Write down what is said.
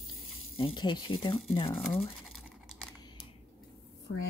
In case you don't know, Fred.